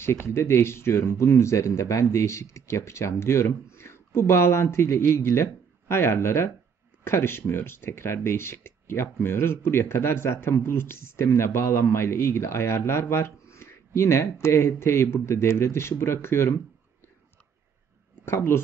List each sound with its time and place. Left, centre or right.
0.0 s speech: left
18.2 s speech: left